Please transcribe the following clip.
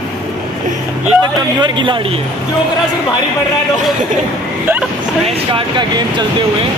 ये तो कमजोर खिलाड़ी है। जोकरासुर भारी पड़ रहा है लोगों को। स्मैश कार्ड का गेम चलते हुए।